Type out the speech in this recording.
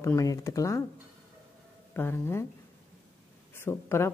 Open பண்ணி எடுத்துக்கலாம். பாருங்கள், சூப்பராக.